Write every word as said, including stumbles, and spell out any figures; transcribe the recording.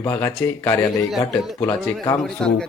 विभागाचे कार्यालय गाठत पुलाचे काम सुरू.